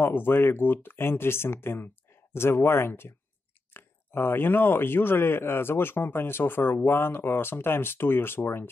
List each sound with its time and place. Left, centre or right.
0.0 s speech: left